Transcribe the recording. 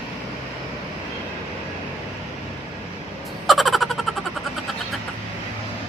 (no speech)